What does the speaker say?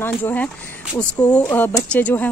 जो है उसको बच्चे जो है।